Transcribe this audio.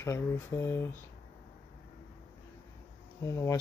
Rufus. I don't know why.